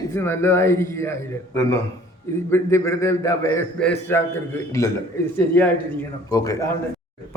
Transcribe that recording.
ഇത് നല്ലതായിരിക്കുക. ഇത് എന്നാ? ഇത് വെറുതെ വേസ്റ്റ് ആക്കരുത്. ഇല്ലല്ല. ഇത് ശരിയായിട്ടിരിക്കണം. ഓക്കെ. കാരണം.